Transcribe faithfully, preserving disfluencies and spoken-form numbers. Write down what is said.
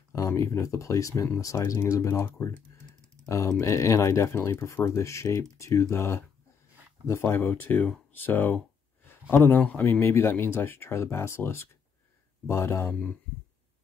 um, even if the placement and the sizing is a bit awkward. Um, and, and I definitely prefer this shape to the, the five oh two. So I don't know. I mean, maybe that means I should try the Basilisk, but um,